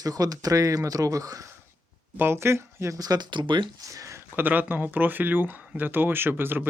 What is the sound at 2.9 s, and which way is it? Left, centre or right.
Speech, right.